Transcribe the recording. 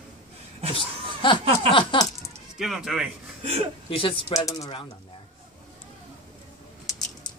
Just give them to me. You should spread them around on there.